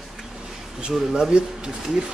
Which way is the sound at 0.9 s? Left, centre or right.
Centre.